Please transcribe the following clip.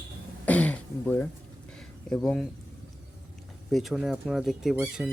বয়ে। এবং পেছনে আপনারা দেখতেই পাচ্ছেন।